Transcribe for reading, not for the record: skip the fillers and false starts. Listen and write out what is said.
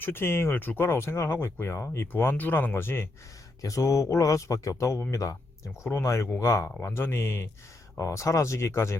슈팅을 줄 거라고 생각을 하고 있고요. 이 보안주라는 것이 계속 올라갈 수밖에 없다고 봅니다. 지금 코로나19가 완전히 사라지기까지.